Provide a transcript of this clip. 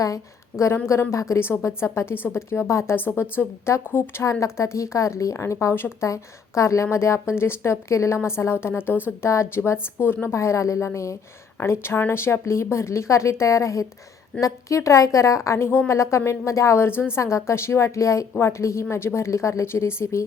काय गरम गरम भाकरीसोबत, चपातीसोबत किंवा भातासोबत सुद्धा खूप छान लागतात ही कारली. आणि पाहू शकताय कारल्यामध्ये आपण जे स्टफ केलेला मसाला होता ना तो सुद्धा अजिबात पूर्ण बाहेर आलेला नाही आहे आणि छान अशी आपली ही भरली कारली तयार आहेत. नक्की ट्राय करा आणि हो, मला कमेंटमध्ये आवर्जून सांगा कशी वाटली ही माझी भरली कारल्याची रेसिपी.